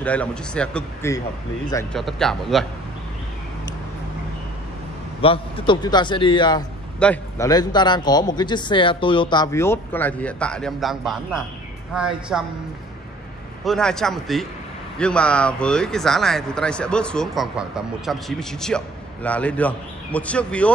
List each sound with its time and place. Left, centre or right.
0.0 s a man's voice: centre
5.2 s a man's voice: centre
13.7 s speech: centre